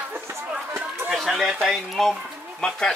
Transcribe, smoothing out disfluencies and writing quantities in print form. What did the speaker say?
Kasalehda en mwomw me.